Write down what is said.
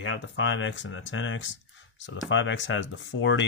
We have the 5X and the 10X. So the 5X has the 40.